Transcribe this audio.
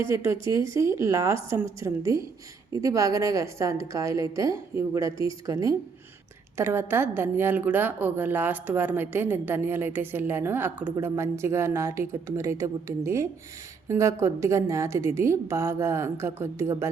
చెట్టు వచ్చేసి లాస్ట్ సంవత్సరంది, ఇది బాగానే కాస్తుంది కాయలు అయితే. ఇవి కూడా తీసుకొని తర్వాత ధనియాలు కూడా ఒక లాస్ట్ వారం అయితే నేను ధనియాలు అయితే చల్లాను. అక్కడ కూడా మంచిగా నాటి కొత్తిమీర అయితే పుట్టింది. ఇంకా కొద్దిగా నాతిది ఇది బాగా ఇంకా కొద్దిగా.